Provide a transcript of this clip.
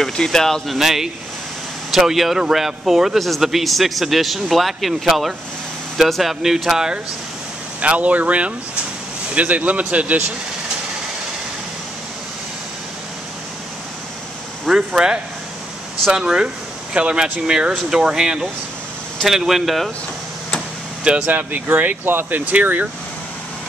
We have a 2008 Toyota RAV4. This is the V6 edition, black in color. Does have new tires, alloy rims. It is a limited edition. Roof rack, sunroof, color matching mirrors and door handles, tinted windows. Does have the gray cloth interior.